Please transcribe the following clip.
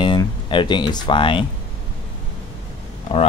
Everything is fine. Alright.